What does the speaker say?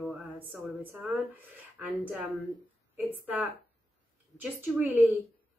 solar return. And it's that just to really